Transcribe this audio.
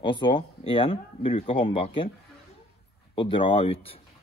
Og så igjen bruke håndbaken og dra ut.